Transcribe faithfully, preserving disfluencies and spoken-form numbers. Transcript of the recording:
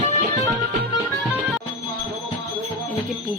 এদিকে।